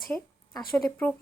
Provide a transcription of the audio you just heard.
আসলে।